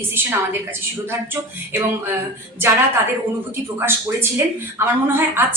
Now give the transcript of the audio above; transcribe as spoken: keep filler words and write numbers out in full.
Decision আমাদের কাছে শিরোধার্য এবং আহ, যারা তাদের অনুভূতি প্রকাশ করেছিলেন, আমার মনে হয় আজ।